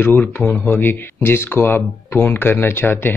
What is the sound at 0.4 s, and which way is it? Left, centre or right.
Speech, centre.